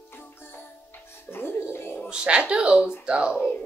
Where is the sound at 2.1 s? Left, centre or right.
Centre.